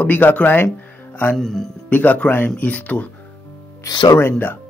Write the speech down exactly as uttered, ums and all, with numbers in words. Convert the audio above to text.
Bigga Crime, and Bigga Crime is to surrender.